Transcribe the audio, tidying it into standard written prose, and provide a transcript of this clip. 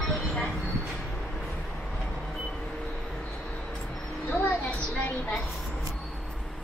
ドアが閉まります。